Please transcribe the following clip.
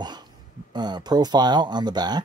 profile on the back.